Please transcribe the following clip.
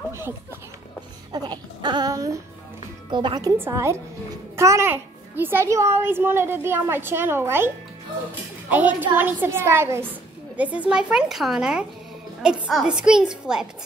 Okay, go back inside. Connor, you said you always wanted to be on my channel, right? I hit 20 subscribers. This is my friend Connor. It's the screen's flipped.